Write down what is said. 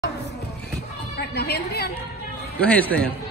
All right, now hands down. Go handstand.